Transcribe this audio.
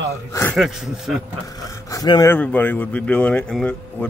Then everybody would be doing it and it would.